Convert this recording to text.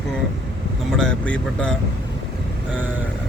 ഇപ്പോൾ നമ്മുടെ പ്രിയപ്പെട്ട